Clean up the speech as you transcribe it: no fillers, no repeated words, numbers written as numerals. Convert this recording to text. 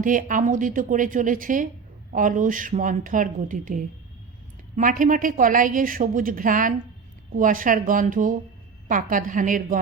আমোদিত করে চলেছে অলস মন্থর গতিতে। মাঠে মাঠে কলাইয়ের সবুজ ঘ্রাণ, কুয়াশার গন্ধ, পাকা ধানের।